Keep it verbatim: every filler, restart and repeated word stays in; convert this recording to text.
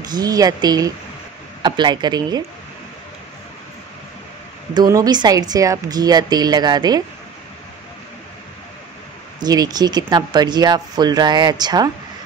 घी या तेल अप्लाई करेंगे। दोनों भी साइड से आप घी या तेल लगा दें। ये देखिए कितना बढ़िया फूल रहा है। अच्छा।